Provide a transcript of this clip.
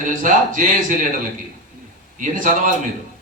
తెలుసా? జేఏసీ లీడర్లకి. ఇవన్నీ చదవాలి మీరు.